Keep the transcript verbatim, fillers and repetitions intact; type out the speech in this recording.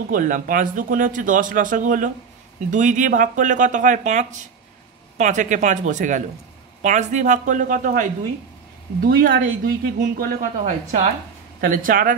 করলাম, পাঁচ দুগুণে হচ্ছে দশ লসাগু হলো। দুই দিয়ে ভাগ করলে কত হয়? পাঁচ, পাঁচ একে পাঁচ বসে গেল। পাঁচ দিয়ে ভাগ করলে কত হয়? দুই, দুই আর এই দুইকে গুণ করলে কত হয়? চার। তাহলে চার আর